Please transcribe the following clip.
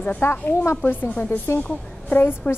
Tá? Uma por 55, 3 por